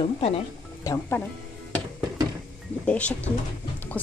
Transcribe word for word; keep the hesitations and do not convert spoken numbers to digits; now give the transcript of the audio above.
Tampa, né? Tampa, né? E deixa aqui.